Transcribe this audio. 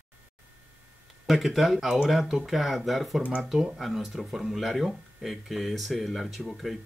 Hola, ¿qué tal? Ahora toca dar formato a nuestro formulario, que es el archivo.